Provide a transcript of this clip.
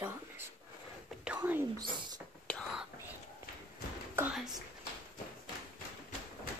Darkness. But I'm starving. Guys.